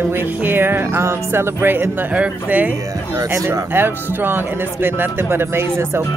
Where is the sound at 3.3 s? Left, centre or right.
Right.